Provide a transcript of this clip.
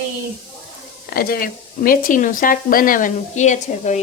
આજે મેથીનું શાક બનાવવાનું કહે છે, તો.